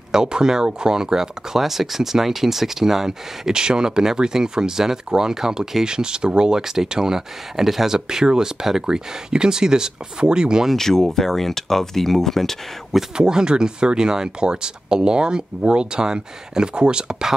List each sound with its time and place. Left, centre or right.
0.1 s speech: centre
10.8 s speech: centre
13.2 s speech: centre